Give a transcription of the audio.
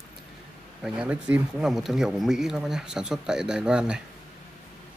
Vành Alex Gym cũng là một thương hiệu của Mỹ các bác nhé, sản xuất tại Đài Loan này.